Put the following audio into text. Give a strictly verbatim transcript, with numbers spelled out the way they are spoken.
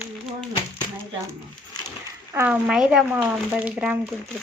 ஆ, மைதா மாவு ஐம்பது கிராம் கொடுத்துருக்காங்க.